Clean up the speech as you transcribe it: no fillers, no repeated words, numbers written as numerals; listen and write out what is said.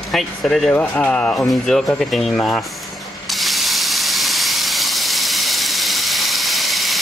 はい、それではお水をかけてみます。